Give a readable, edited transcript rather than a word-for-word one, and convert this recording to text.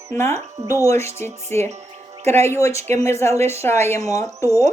На дощечці. Крайочки ми залишаємо.